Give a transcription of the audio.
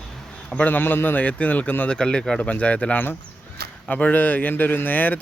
അപ്പോൾ നമ്മളിന്ന് എത്തി നിൽക്കുന്നത് കള്ളിക്കാട് പഞ്ചായത്തിലാണ്. അപ്പോൾ എന്റെ ഒരു നേരത്തെ.